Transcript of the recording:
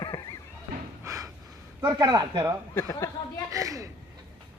তোর কেন রাখছে? তোরা সব বিয়া করবি।